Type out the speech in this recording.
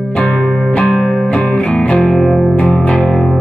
(no speech)